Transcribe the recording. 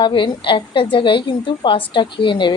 খাবেন, একটা জায়গায় কিন্তু 5টা খেয়ে নেবেন।